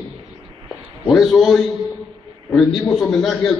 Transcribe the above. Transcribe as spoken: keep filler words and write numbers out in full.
Por eso hoy rendimos homenaje al